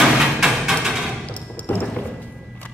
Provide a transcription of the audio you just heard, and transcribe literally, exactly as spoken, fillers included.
(no speech)